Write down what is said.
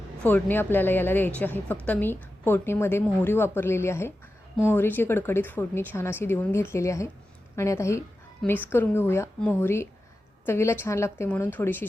फोडणी आपल्याला याला द्यायची आहे. फक्त मी फोडणीमध्ये मोहरी वापरलेली आहे. मोहरीची कडकडीत फोडणी छान अशी देऊन घेतलेली आहे आणि आता ही मिक्स करून घेऊया. मोहरी चवीला छान लागते म्हणून थोडीशी.